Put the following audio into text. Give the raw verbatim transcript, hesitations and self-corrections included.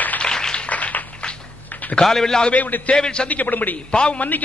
காலை வேளையாகவே உங்களுடைய தேவைகள் சந்திக்கப்படும்படி, பாவம் மன்னிக்க.